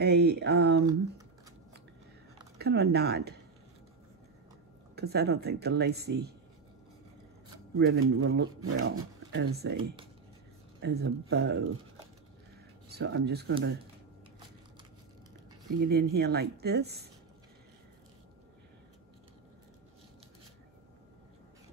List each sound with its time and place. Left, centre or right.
0.0 s speech: right
2.6 s speech: right
4.9 s speech: right
7.7 s speech: right
10.8 s speech: right
12.9 s speech: right
15.8 s speech: right